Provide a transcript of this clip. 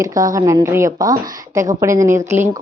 நன்றி அப்பா. தகப்பனே, இந்த நேரத்திலையும்.